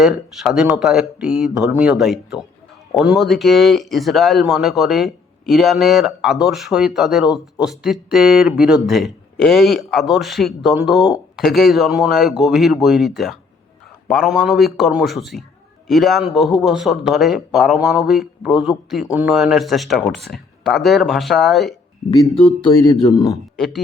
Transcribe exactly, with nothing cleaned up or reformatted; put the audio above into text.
স্বাধীনতা একটি ধর্মীয় দায়িত্ব। অন্যদিকে ইসরায়েল মনে করে, ইরানের আদর্শই তাদের অস্তিত্বের বিরুদ্ধে। এই আদর্শিক দ্বন্দ্ব থেকেই জন্ম নেয় গভীর বৈরিতা। পারমাণবিক কর্মসূচি। ইরান বহু বছর ধরে পারমাণবিক প্রযুক্তি উন্নয়নের চেষ্টা করছে। তাদের ভাষায়, বিদ্যুৎ তৈরির জন্য। এটি।